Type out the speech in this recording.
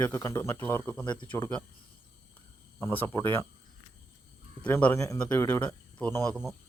ഒക്കെ കണ്ട് മറ്റുള്ളവർക്കൊക്കെ ഒന്ന് എത്തിച്ചു കൊടുക്കുക, നമ്മളെ സപ്പോർട്ട് ചെയ്യുക. ഇത്രയും പറഞ്ഞ് ഇന്നത്തെ വീഡിയോ ഇവിടെ പൂർണ്ണമാക്കുന്നു.